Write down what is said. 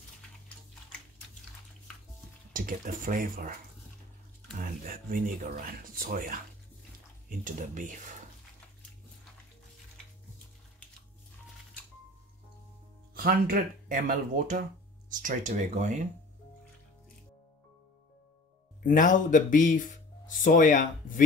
To get the flavor and the vinegar and soya into the beef. 100 ml water straight away going. Now the beef, soya,